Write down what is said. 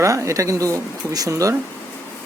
এটা কিন্তু খুবই সুন্দর।